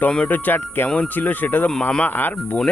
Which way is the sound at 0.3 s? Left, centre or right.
Left.